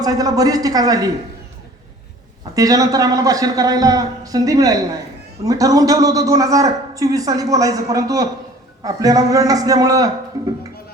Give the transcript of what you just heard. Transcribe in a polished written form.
त्याला बरीच टीका झाली. त्याच्यानंतर आम्हाला भाषण करायला संधी मिळाली नाही. पण मी ठरवून ठेवलं होतं 2024 साली बोलायचं, परंतु आपल्याला वेळ नसल्यामुळं.